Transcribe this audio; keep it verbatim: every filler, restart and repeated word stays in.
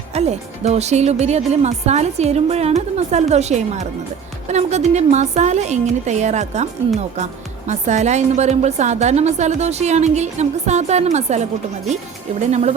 അല്ലേ? ദോശയിലുപരി അതിൽ മസാല ചേരുമ്പോഴാണ് അത് മസാല ദോശയായി മാറുന്നത്. അപ്പോൾ നമുക്കതിന്റെ മസാല എങ്ങനെ തയ്യാറാക്കാം എന്ന് നോക്കാം. മസാല എന്ന് പറയുമ്പോൾ സാധാരണ മസാല ദോശയാണെങ്കിൽ നമുക്ക് സാധാരണ മസാല കൂട്ട് മതി. ഇവിടെ നമ്മൾ.